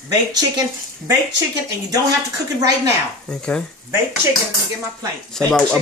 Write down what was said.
Baked chicken, and you don't have to cook it right now. Okay. Baked chicken, let me get my plate. So about